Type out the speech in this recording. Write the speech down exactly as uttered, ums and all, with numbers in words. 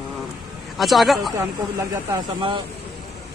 अच्छा, अगर हमको भी लग जाता है समय।